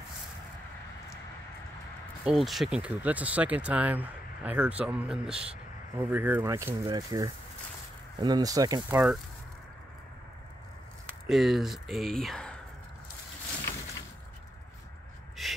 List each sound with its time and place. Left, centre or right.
2.2 s speech: centre
11.2 s speech: centre
15.4 s snort: centre